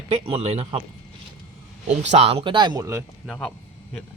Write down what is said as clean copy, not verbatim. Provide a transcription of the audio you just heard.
เป๊ะหมดเลยนะครับ องศามันก็ได้หมดเลยนะครับเนี่ย